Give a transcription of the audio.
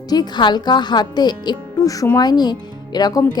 ঠিক হালকা হাতে একটু সময় নিয়ে এরকম।